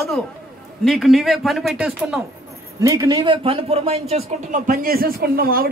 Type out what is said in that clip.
కాదు, నీకు నీవే పని పెట్టేసుకున్నావు, నీకు నీవే పని పురమాయించేసుకుంటున్నావు, పని చేసేసుకుంటున్నావు. ఆవిడ.